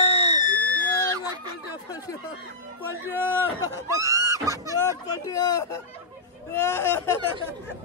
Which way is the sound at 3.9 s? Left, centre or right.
Centre.